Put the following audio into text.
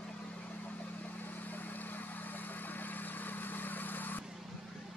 (no speech)